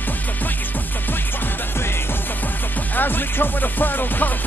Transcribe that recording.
As we come with the final.